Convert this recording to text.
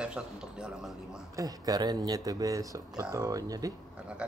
Snapshot untuk di halaman 5. Kerennya itu besok fotonya di. Karena kan.